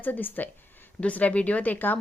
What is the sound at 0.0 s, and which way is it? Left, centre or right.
Speech, left.